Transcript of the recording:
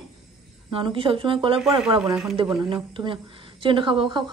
নানু কি সবসময় কলার পরাবো না, এখন দেবো না, নাও তুমি নাও, চিকেনটা খাবো, খাও।